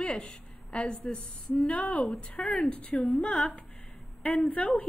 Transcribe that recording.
Swish as the snow turned to muck, and though he